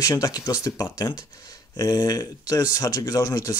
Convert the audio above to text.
Się taki prosty patent. To jest haczyk, załóżmy, że to jest